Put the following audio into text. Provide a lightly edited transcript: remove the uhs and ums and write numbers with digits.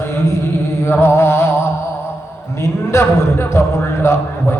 നിന്റെ പൊരുത്തമുള്ള.